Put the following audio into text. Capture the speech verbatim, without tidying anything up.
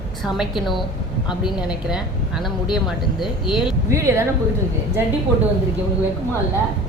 சமைக்கணும் அப்படின்னு நினைக்கிறேன். ஆனால் முடிய மாட்டேங்குது. ஏழு வீடியோ தானே போயிட்டு இருக்கு. ஜட்டி போட்டு வந்திருக்கேன், உனக்கு வெக்கமா இல்லை?